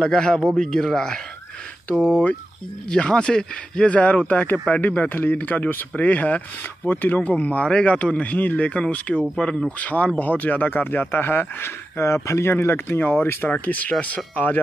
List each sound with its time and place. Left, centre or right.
0.0 s speech: centre
2.9 s speech: centre